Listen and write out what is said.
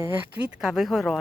Квітка вигорає.